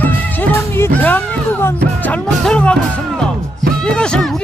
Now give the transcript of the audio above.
지금 이 대한민국은 잘못 들어가고 있습니다. 이것을 우리.